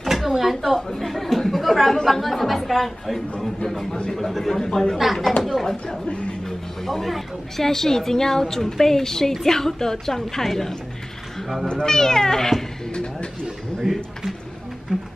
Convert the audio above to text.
Muka mengantuk. Pukul berapa bangun sampai sekarang? Tak tidur. 现在是已经要准备睡觉的状态了。哎呀！